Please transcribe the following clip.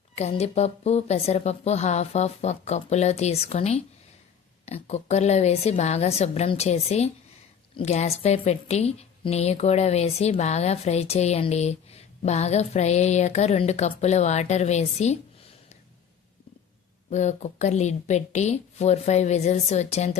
కందిపప్పు, పెసరపప్పు half half ఒక కప్పులో తీసుకొని కుక్కర్లో వేసి బాగా శుభ్రం చేసి గ్యాస్పై పెట్టి నెయ్యి కూడా వేసి బాగా ఫ్రై చేయండి. బాగా ఫ్రై అయ్యాక 2 కప్పుల వాటర్ వేసి కుక్కర్ లిడ్ పెట్టి 4-5 విజిల్స్ వచ్చేంత.